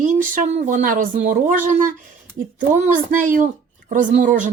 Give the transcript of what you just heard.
Іншому, вона розморожена, і тому з нею розморожена.